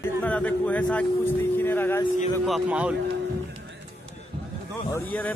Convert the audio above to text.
इतना ज़्यादा कुहेसा है कि कुछ दिख ही नहीं रहा गाइस। ये देखो आप माहौल, और ये रहे।